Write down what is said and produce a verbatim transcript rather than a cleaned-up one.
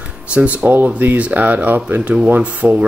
Since all of these add up into one full